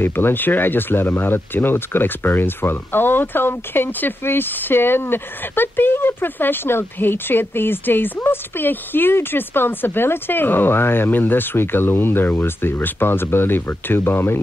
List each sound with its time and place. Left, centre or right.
0.0 s speech: left